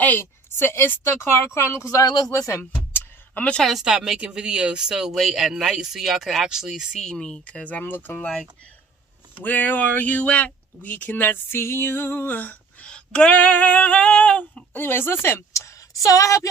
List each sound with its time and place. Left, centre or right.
0.0 s speech: left
2.0 s speech: left
2.6 s a sound: left
3.7 s speech: centre
7.0 s speech: centre
14.7 s speech: left
15.5 s a sound: left